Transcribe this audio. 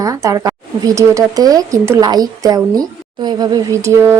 তার ভিডিওটাতে কিন্তু লাইক দেওনি। তো এভাবে ভিডিও।